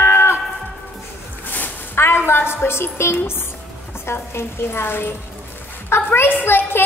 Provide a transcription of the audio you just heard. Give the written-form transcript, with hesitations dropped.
I love squishy things, so thank you, Hallie. A bracelet.